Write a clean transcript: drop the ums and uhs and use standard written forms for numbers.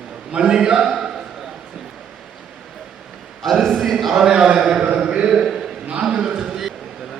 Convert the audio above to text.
மல்லிகா அரிசி அரணை ஆலை அமைப்பதற்கு 4 லட்சத்தி.